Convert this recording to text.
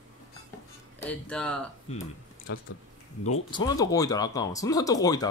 うん。そんなとこ置いたらあかんわ。そんなとこ置いたら。